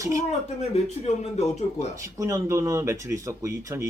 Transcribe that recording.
코로나 때문에 매출이 없는데 어쩔 거야? 19년도는 매출이 있었고.